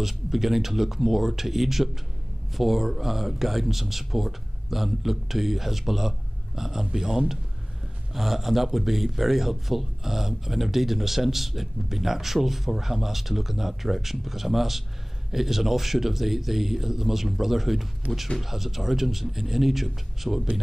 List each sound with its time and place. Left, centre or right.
0.0 s speech: centre
18.0 s speech: right
18.4 s speech: centre